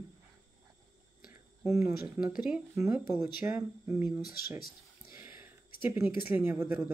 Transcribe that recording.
Умножить на 3, мы получаем минус 6. Степень окисления водорода.